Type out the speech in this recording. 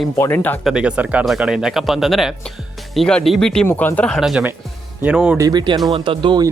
Important ಆಗ್ತದೆ ಈಗ ಸರ್ಕಾರದ ಕಡೆಯಿಂದ. ಯಾಕಪ್ಪ ಅಂತಂದರೆ ಈಗ DBT ಮುಖಾಂತರ ಹಣ ಜಮೆ. ಏನು DBT ಅನ್ನುವಂಥದ್ದು.